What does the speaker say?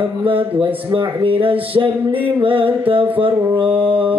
محمد واجمع من الشمل ما تفرق.